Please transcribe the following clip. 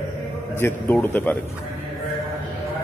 যে দৌড়তে পারেন।